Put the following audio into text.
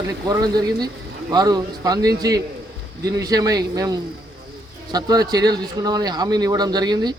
కోరడం జరిగింది. వారు స్పందించి దీని విషయమై మేము సత్వర చర్యలు తీసుకున్నామని హామీని ఇవ్వడం జరిగింది.